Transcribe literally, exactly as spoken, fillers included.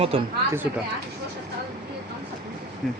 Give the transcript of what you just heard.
মতন কিছুটা। হুম।